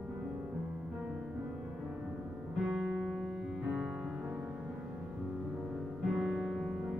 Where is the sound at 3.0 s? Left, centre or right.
Centre.